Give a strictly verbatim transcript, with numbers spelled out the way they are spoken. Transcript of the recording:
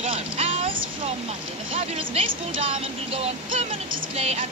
As from Monday, the fabulous baseball diamond will go on permanent display at